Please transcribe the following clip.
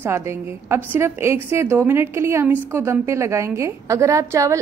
देंगे। अब सिर्फ 1 से 2 मिनट के लिए हम इसको दम पे लगाएंगे। अगर आप चावल